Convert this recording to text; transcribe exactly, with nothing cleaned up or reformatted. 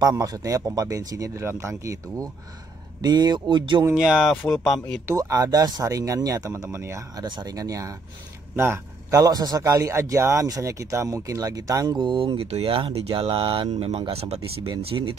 Pump maksudnya ya, pompa bensinnya di dalam tangki itu. Di ujungnya fuel pump itu ada saringannya teman-teman ya, ada saringannya. Nah, kalau sesekali aja misalnya kita mungkin lagi tanggung gitu ya di jalan, memang nggak sempat isi bensin, itu.